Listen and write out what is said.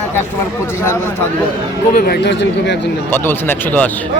Customer 25,000 করে ছাড় দিবে। কবে ভাই 10 জন কবে একজন নেবে? কত বলছেন? 110।